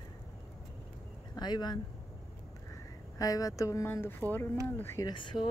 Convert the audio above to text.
Ahí van. Ahí va tomando forma los girasoles.